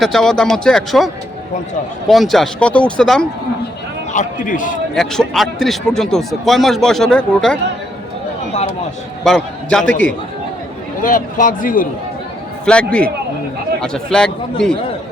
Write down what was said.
চাওয়ার দাম হচ্ছে 150। কত উঠছে দাম? 38। 138 পর্যন্ত হচ্ছে। কয় মাস বয়স হবে গরুটা? 12 মাস। 12। যাতে কি? এটা ফ্লাক্সি গরু। Flag B. আচ্ছা, ফ্ল্যাগ বি।